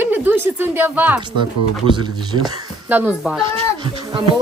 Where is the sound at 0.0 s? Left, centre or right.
Centre.